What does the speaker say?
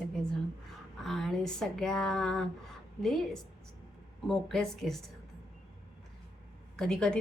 सगळेजण आणि सगळ्यांनी मोकळेच केस ठेवतात. कधी कधी.